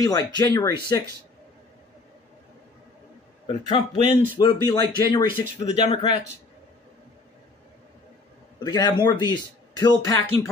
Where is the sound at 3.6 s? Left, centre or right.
Left.